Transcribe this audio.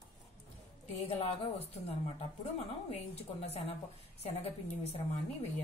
తీగలాగా వస్తుందన్నమాట. అప్పుడు మనం వేయించుకున్న శనగపిండి మిశ్రమాన్ని వేయాలి.